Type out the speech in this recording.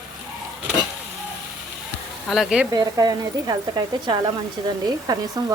అలాగే బీరకాయ అనేది హెల్త్కి అయితే చాలా మంచిదండి. కనీసం.